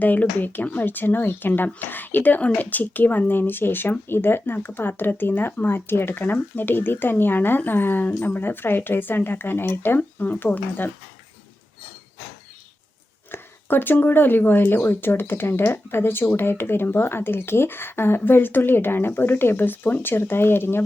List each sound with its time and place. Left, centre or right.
0.0 s speech: left
13.3 s speech: left